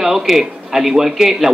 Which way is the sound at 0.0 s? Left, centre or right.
Centre.